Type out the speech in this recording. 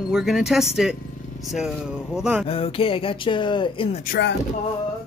We're gonna test it. So hold on. Okay, I got you in the tripod.